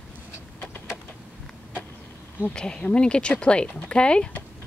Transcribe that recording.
Okay, I'm going to get your plate, okay?